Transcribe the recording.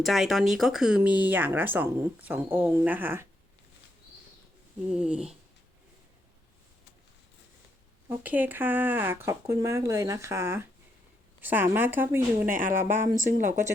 ใจตอนนี้ก็คือมีอย่างละสององค์นะคะ นี่ โอเคค่ะ ขอบคุณมากเลยนะคะ สามารถเข้าไปดูในอัลบั้มซึ่งเราก็จะ